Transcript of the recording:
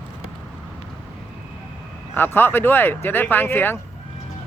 เอาเคาะไปด้วย จะได้ฟังเสียง